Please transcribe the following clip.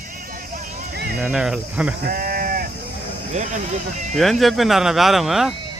నేనే వెళ్తాను. ఏం చెప్పినారు నా బేరం?